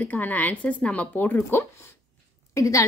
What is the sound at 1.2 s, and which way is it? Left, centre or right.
Speech, left.